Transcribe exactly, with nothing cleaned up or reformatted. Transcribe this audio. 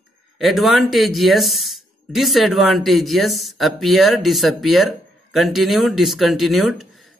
Advantageous, disadvantageous, appear, disappear, continue, discontinued.